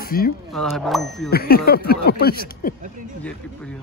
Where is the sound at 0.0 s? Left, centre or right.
Left.